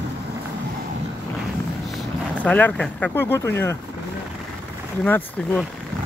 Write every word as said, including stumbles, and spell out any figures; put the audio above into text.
Солярка. Какой год у нее? тринадцатый год.